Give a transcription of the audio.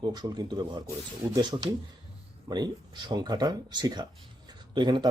কৌশল কিন্তু ব্যবহার করেছে। উদ্দেশ্য কি? মানে সংখ্যাটা শেখা। তো এখানে।